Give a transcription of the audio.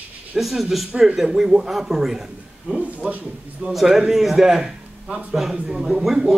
This is the spirit that we will operate under. Watch me. It's not So that means that Palm is not like we